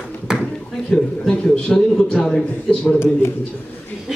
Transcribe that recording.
Thank you, thank you. सलिमको talent यसबाट पनि देखिन्छ।